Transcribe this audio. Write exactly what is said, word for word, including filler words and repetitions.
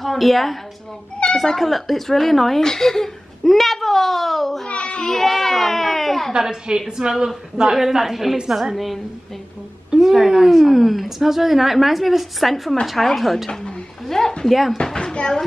Yeah. It's like a little, it's really annoying. Neville! Yay! That I'd hate the smell of that. That Really nice? Let me smell it. Maple. It's very nice. I like it. It smells really nice. It reminds me of a scent from my childhood. Is it? Yeah.